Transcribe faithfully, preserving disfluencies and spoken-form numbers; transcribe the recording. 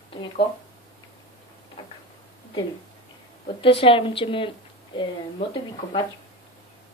Do niego. Tak, tym. Bo też będziemy e, modyfikować.